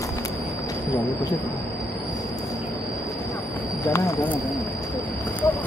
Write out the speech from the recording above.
जाना जाना जाना।